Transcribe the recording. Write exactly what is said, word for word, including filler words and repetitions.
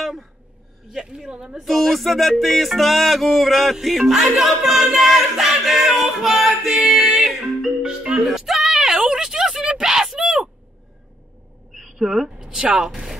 Je, Milana me zove. Tu sam da ti snagu vratim. Ako padneš da te uhvatim. Šta? Šta je? Uništio si mi pesmu! Šta? Ćao.